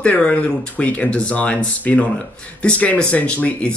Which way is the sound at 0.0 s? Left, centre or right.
Centre.